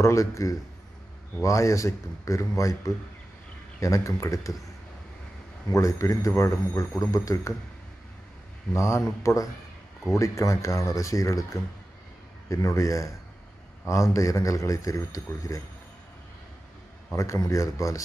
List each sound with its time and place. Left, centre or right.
0.0 s speech: left
5.7 s speech: left
8.7 s speech: left
12.4 s speech: left
17.1 s speech: left